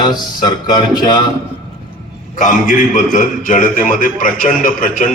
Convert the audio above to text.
सरकारच्या कामगिरीबद्दल जनतेमध्ये प्रचंड प्रचंड.